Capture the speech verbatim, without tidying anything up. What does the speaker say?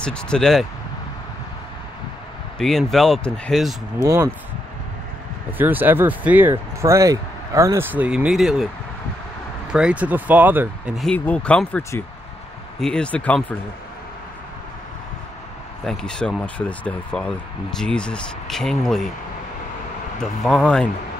Today. Be enveloped in His warmth. If there's ever fear, pray earnestly, immediately. Pray to the Father, and He will comfort you. He is the comforter. Thank you so much for this day, Father. In Jesus' kingly, divine,